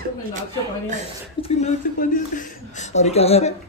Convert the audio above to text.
नाक से पानी। उसकी नाक से पानी। और क्या कर रहा है?